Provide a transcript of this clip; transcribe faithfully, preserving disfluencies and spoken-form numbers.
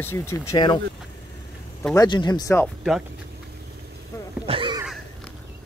YouTube channel. The legend himself, Ducky.